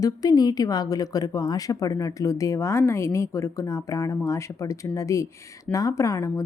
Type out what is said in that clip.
దుప్పి నీటి వాగుల కొరకు ఆశపడునట్లు దేవా, నీ కొరకు నా ప్రాణము ఆశపడుచున్నది. నా ప్రాణము.